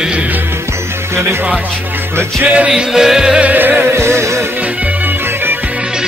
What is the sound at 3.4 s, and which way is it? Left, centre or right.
Music, right.